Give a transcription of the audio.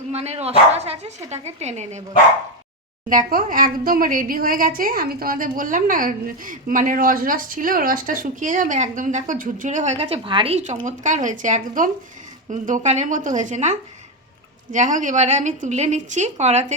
মানে রস রস আছে সেটাকে টেনে নেব। দেখো একদম রেডি হয়ে গেছে। আমি তোমাদের বললাম না, মানে রস রস ছিল, রসটা শুকিয়ে যাবে, একদম দেখো ঝুরঝুরে হয়ে গেছে, ভারী চমৎকার হয়েছে, একদম দোকানের মতো হয়েছে না। যাই হোক, এবারে আমি তুলে নিচ্ছি কড়াতে।